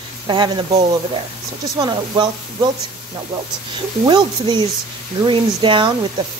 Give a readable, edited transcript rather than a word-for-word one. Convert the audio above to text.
that I have in the bowl over there. So I just want to wilt these greens down with the